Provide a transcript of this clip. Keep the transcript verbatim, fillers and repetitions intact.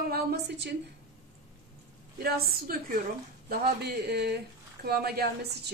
Alması için biraz su döküyorum. Daha bir e, kıvama gelmesi için.